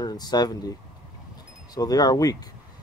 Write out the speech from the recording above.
170. So they are weak.